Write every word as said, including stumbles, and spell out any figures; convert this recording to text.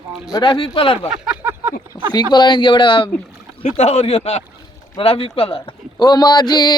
বেটা ফিক পালার বা। ফিক পালা নিয়ে বেটা। তা করিও না, বেটা ফিক পালার। ও মাঝি।